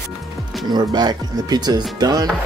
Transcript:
And we're back, and the pizza is done.